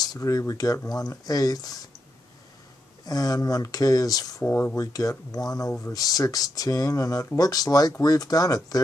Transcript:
3, we get 1/8. And when k is 4, we get 1 over 16. And it looks like we've done it.